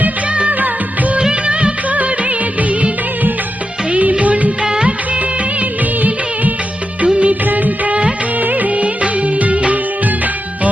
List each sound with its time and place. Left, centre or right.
0.3 s music of bollywood: right
0.5 s music: right
1.2 s music of bollywood: right
4.6 s music of bollywood: right
6.0 s music of bollywood: right
7.0 s music: right
7.4 s music: right
8.4 s music of bollywood: right